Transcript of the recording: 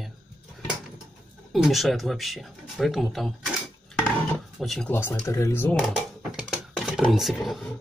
Не мешает вообще. Поэтому там очень классно это реализовано, в принципе.